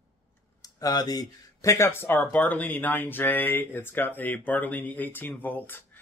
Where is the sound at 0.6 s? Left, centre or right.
Left.